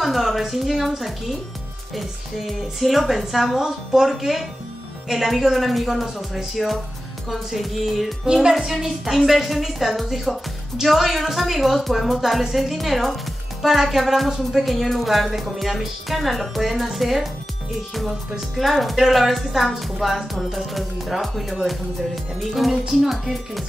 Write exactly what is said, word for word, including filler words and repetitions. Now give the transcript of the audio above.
Cuando recién llegamos aquí, este, sí lo pensamos porque el amigo de un amigo nos ofreció conseguir un Inversionistas. Inversionistas. Nos dijo, yo y unos amigos podemos darles el dinero para que abramos un pequeño lugar de comida mexicana, ¿lo pueden hacer? Y dijimos, pues claro. Pero la verdad es que estábamos ocupadas con otras cosas del trabajo y luego dejamos de ver a este amigo. Con el chino aquel que les